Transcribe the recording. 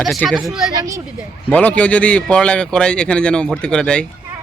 আচ্ছা ঠিক আছে, বলো কেউ যদি পড়ালেখা করায় এখানে যেন ভর্তি করে দেয়।